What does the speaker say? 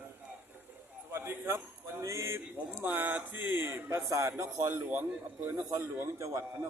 สวัสดีครับ วันนี้ผมมาที่ปราสาทนครหลวงอำเภอนครหลวงจังหวัดพระน